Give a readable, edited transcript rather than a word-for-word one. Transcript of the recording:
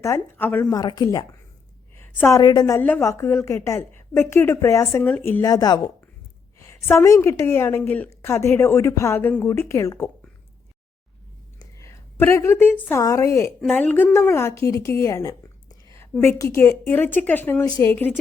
താൻ അവൾ മറക്കില്ല. സാറയുടെ നല്ല വാക്കുകൾ കേട്ടാൽ ബെക്കിയുടെ പ്രയാസങ്ങൾ ഇല്ലാതാവും. സമയം കിട്ടുകയാണെങ്കിൽ കഥയുടെ ഒരു ഭാഗം കൂടി കേൾക്കും. പ്രകൃതി സാറയെ നൽകുന്നവളാക്കിയിരിക്കുകയാണ്. ബെക്കിക്ക് ഇറച്ചി കഷ്ണങ്ങൾ ശേഖരിച്ച്.